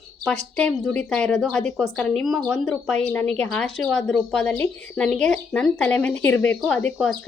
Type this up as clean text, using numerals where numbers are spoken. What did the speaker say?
First time ದುಡಿತಾ ಇರೋದು. ಅದಕ್ಕೋಸ್ಕರ ನಿಮ್ಮ 1 ರೂಪಾಯಿ ನನಗೆ ಆಶೀರ್ವಾದ ರೂಪದಲ್ಲಿ ನನಗೆ ನನ್ನ ತಲೆ ಮೇಲೆ ಇರಬೇಕು. ಅದಕ್ಕೋಸ್ಕರ.